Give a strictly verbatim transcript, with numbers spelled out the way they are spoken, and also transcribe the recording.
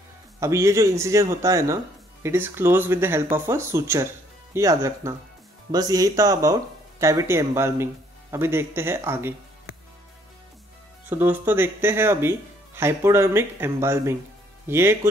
अभी ये जो इंसिजन होता है ना, it is close with the help of a suture, ये याद रखना। बस यही था about cavity embalming. अभी देखते हैं आगे। सो, दोस्तों देखते हैं अभी हाइपोडर्मिक एम्बाल्मिंग। ये कुछ।